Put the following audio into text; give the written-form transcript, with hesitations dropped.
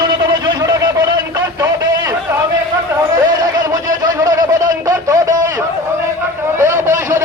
ন্যূনতম 600 টাকা প্রদান করতে হবে। এই টাকার মধ্যে 600 টাকা প্রদান করতে হবে। পৌর পরিষদ।